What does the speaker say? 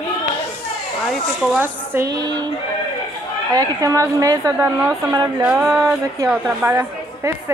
Aí ficou assim. Aí aqui tem umas mesas da nossa maravilhosa aqui, ó. Trabalha perfeito.